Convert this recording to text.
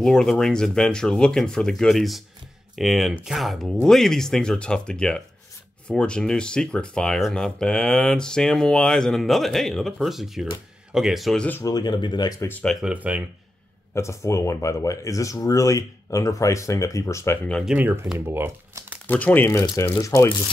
Lord of the Rings adventure, looking for the goodies. And golly, these things are tough to get. Forge a new Secret Fire, not bad. Samwise, and another, hey, another Persecutor. Okay, so is this really going to be the next big speculative thing? That's a foil one, by the way. Is this really an underpriced thing that people are specking on? Give me your opinion below. We're 28 minutes in. There's probably just